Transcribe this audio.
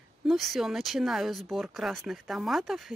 Ну все, начинаю сбор красных томатов.